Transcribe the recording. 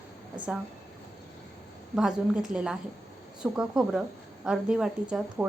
असा भाजून घेतलेला आहे. सुकं खोबरं अर्धी वाटीच्या थोडं.